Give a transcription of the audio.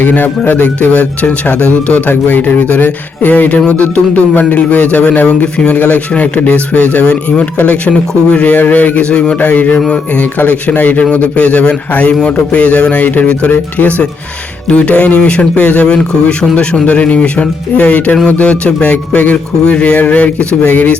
এখানে আপনারা দেখতে পাচ্ছেন সাদা জুতো থাকবে এটার ভিতরে। এটার মধ্যে তুমতুম বান্ডিল পেয়ে যাবেন এবং কি ফিমেল কালেকশনে একটা ড্রেস পেয়ে যাবেন। ইমোট কালেকশনে খুবই রেয়ার রেয়ার কিছু ইমোট আইডির কালেকশন আইডির মধ্যে পেয়ে যাবেন। হাই ইমোটও পেয়ে যাবেন আইডিটার ভিতরে, ঠিক আছে। দুইটা অ্যানিমেশন পেয়ে যাবেন, খুবই সুন্দর সুন্দর অ্যানিমেশন। এটার মধ্যে হচ্ছে ব্যাকপ্যাকের খুবই রেয়ার রেয়ার কিছু ব্যাগের।